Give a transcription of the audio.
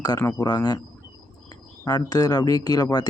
கர்ணப்புறாங்க. அடுத்தது அப்படியே கீழே.